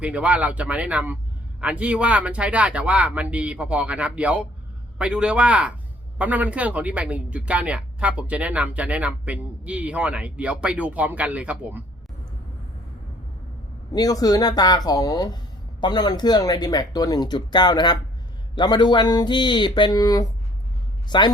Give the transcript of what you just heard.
พียงแต่ว่าเราจะมาแนะนำอันที่ว่ามันใช้ได้แต่ว่ามันดีพอๆกันครับ เดี๋ยวไปดูเลยว่าปั๊มน้ำมันเครื่องของ D-Max 1.9 เนี่ย ถ้าผมจะแนะนำจะแนะนำเป็นยี่ห้อไหน เดี๋ยวไปดูพร้อมกันเลยครับผม นี่ก็คือหน้าตาของปั๊มน้ำมันเครื่องใน D-Max ตัว 1.9 นะครับ เรามาดูอันที่เป็น ซ้าย